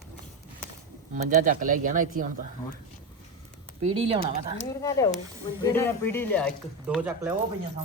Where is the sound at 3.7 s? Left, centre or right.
Centre.